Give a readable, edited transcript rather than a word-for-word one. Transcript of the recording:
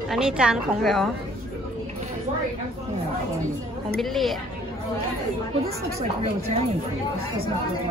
อันนี้จานของแหววของบิลลี่ Well, this looks like real Italian food. This does not look